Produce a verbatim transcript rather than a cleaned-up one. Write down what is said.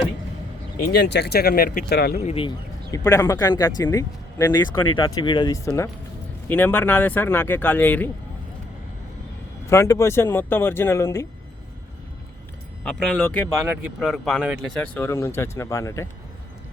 అది ఇంజన్ చకచక మెరిపిత్తరాలు. ఇది ఇప్పుడే అమ్మకానికి వచ్చింది. నేను తీసుకొని ఇటు వచ్చి వీడియో తీస్తున్నా. ఈ నెంబర్ నాదే సార్, నాకే కాల్ చేయరి. ఫ్రంట్ పొజిషన్ మొత్తం ఒరిజినల్ ఉంది. అప్రాన్లోకే. బానట్కి ఇప్పటివరకు పాన పెట్టలేదు సార్, షోరూమ్ నుంచి వచ్చిన బానటే.